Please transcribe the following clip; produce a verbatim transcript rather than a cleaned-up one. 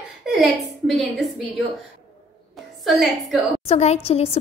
Let's begin this video. So let's go. So guys, चलिए।